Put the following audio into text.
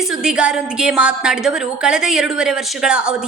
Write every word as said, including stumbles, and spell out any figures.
ಸುದ್ದಿಗಾರರೊಂದಿಗೆ ಮಾತನಾಡಿದವರು, ಕಳೆದ ಎರಡೂವರೆ ವರ್ಷಗಳ ಅವಧಿ.